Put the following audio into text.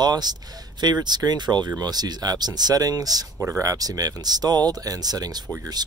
Lost, favorite screen for all of your most used apps and settings, whatever apps you may have installed, and settings for your